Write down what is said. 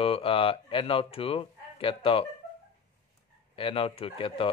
NO2 cathode, NO2 cathode.